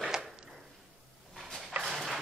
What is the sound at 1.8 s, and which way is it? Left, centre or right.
Clip-clop, centre.